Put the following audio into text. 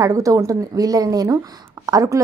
అడుగుతూ ఉంటుంది. వీళ్ళని నేను అరకులో.